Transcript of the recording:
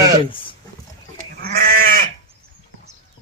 Details.